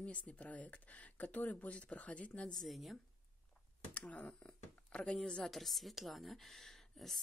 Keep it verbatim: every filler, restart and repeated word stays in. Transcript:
Местный проект, который будет проходить на Дзене. Организатор Светлана.